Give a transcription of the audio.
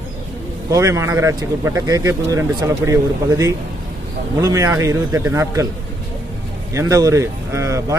கோவை மாநகராட்சிக்கு உட்பட்ட கே புதூர் என்று சொல்லக்கூடிய ஒரு பகுதி முழுமையாக 28 நாட்கள் எந்த ஒரு